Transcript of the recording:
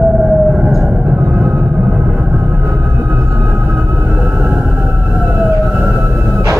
(no speech)